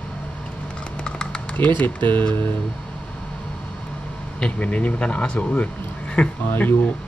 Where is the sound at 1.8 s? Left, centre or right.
Left.